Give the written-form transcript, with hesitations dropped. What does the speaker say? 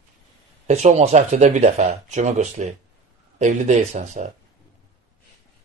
Heç olmasa həftədə bir dəfə cümə qüsli, evli deyilsənsə.